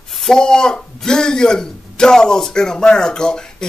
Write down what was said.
$4 billion in America.